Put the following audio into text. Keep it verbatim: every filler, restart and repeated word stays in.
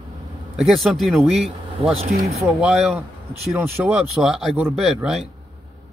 I get something to eat, watch T V for a while, and she don't show up, so I, I go to bed, right?